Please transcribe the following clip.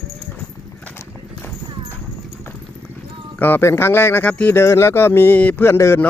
ก็เป็นครั้งแรกนะครับที่เดินแล้วก็มีเพื่อนเดินเนาะ